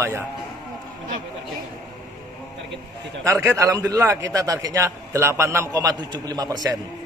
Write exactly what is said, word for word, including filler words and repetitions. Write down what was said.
Mencapai target. Target target alhamdulillah kita targetnya delapan puluh enam koma tujuh lima persen.